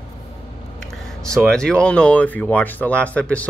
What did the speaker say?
So as you all know, if you watched the last episode,